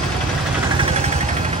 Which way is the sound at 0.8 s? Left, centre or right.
Centre.